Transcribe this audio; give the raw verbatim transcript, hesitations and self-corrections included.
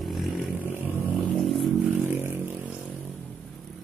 (no speech)